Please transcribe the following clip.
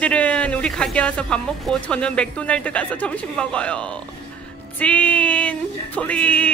들은 우리 가게 와서 밥 먹고 저는 맥도날드 가서 점심 먹어요. 진, please.